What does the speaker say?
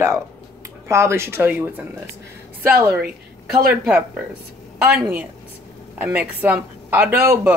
Out. Probably should tell you what's in this. Celery, colored peppers, onions. I mix some adobo.